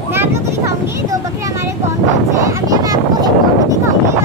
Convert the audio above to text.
मैं आप लोग को दिखाऊंगी दो बकरे हमारे कौन कौन से हैं। अभी मैं आपको एक और भी दिखाऊंगी।